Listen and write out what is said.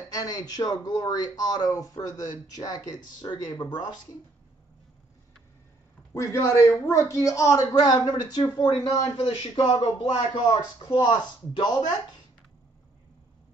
NHL Glory auto for the Jackets, Sergei Bobrovsky. We've got a rookie autograph, number to 249 for the Chicago Blackhawks, Klaus Dahlbeck.